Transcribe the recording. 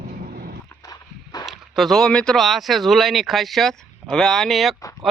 તો જુઓ મિત્રો, આ છે ઝુલાઈની ખાસિયત. હવે આની એક